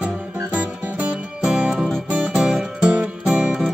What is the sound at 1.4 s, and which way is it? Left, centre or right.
Music, centre.